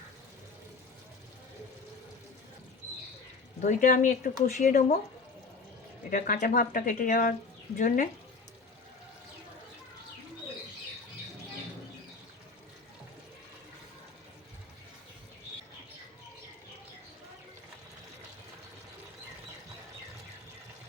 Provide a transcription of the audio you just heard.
দইটা আমি একটু কষিয়ে নেবো, এটা কাঁচা ভাবটা কেটে যাওয়ার জন্যে।